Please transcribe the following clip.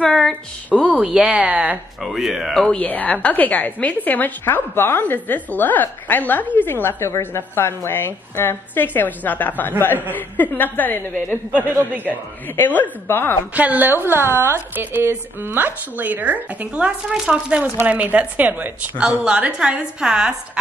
Merch. Ooh, yeah. Oh, yeah. Oh, yeah. Okay, guys, made the sandwich. How bomb does this look? I love using leftovers in a fun way. Steak sandwich is not that fun, but not that innovative, but it'll be good. It looks bomb. Hello, vlog. It is much later. I think the last time I talked to them was when I made that sandwich. A lot of time has passed.